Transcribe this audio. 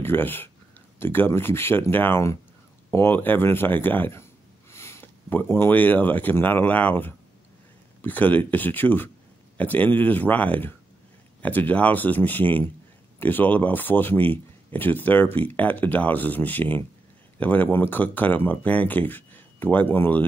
Address. The government keeps shutting down all evidence I got. But one way or the other, I am not allowed, because it's the truth. At the end of this ride, at the dialysis machine, it's all about forcing me into therapy at the dialysis machine. That's why that woman cut up my pancakes. The white woman.